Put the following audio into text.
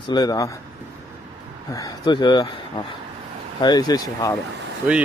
之类的啊，哎，这些啊，还有一些其他的，所以。